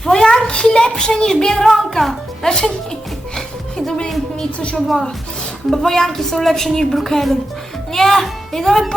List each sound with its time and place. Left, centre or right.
0.0 s a sound: centre
0.3 s a child's voice: left
3.3 s music: centre
5.7 s speech: centre